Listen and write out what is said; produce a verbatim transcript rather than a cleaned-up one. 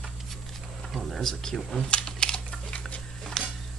Oh, there's a cute one.